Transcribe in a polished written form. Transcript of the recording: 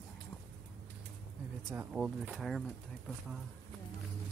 Maybe it's an old retirement type of.